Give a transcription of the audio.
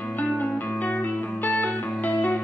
(no speech)